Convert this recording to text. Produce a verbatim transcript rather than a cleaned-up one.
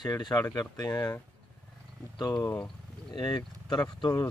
छेड़छाड़ करते हैं, तो एक तरफ तो।